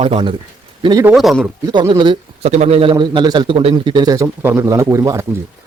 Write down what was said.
കാണുന്നത്. പിന്നെ ഈ ഡോർ തുറന്നിടും. ഇത് തുറന്നിടുന്നത് സത്യം പറഞ്ഞു കഴിഞ്ഞാൽ നമ്മൾ നല്ലൊരു സ്ഥലത്ത് കൊണ്ടുപോയി നിർത്തിയിട്ടതിന് ശേഷം തുറന്നിടുന്നതാണ്. പോരുമ്പോൾ അടക്കും ചെയ്യും.